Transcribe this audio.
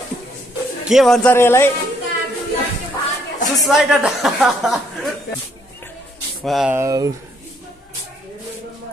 के भन्छ रे यसलाई? सुसाइड। वाउ।